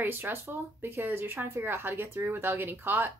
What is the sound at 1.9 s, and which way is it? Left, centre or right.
Speech, right.